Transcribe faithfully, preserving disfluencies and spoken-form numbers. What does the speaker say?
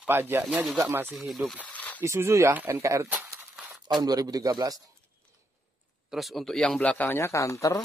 Pajaknya juga masih hidup. Isuzu ya, N K R tahun dua ribu tiga belas. Terus untuk yang belakangnya Canter.